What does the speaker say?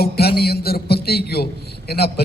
માવઠાની અંદર પતી ગયો. એના.